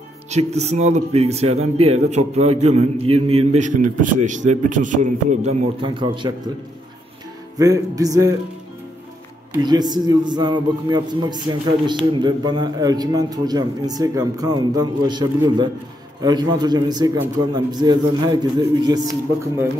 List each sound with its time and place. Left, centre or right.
0.3 s speech: right
7.5 s a man's voice: centre
9.6 s a man's voice: centre